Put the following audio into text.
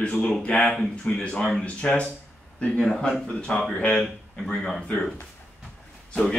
There's a little gap in between his arm and his chest. Then you're going to hunt for the top of your head and bring your arm through. So again,